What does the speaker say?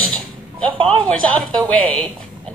The farm was out of the way, and